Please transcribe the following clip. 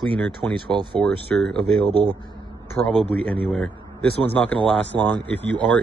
Cleaner 2012 Forester available probably anywhere. This one's not going to last long. If you are